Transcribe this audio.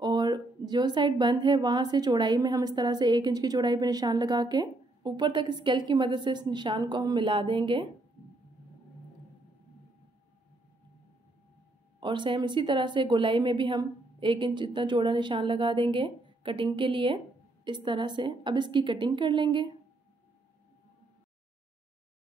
और जो साइड बंद है वहाँ से चौड़ाई में हम इस तरह से 1 इंच की चौड़ाई पर निशान लगा के ऊपर तक स्केल की मदद से इस निशान को हम मिला देंगे। और सेम इसी तरह से गोलाई में भी हम 1 इंच इतना चौड़ा निशान लगा देंगे कटिंग के लिए, इस तरह से। अब इसकी कटिंग कर लेंगे।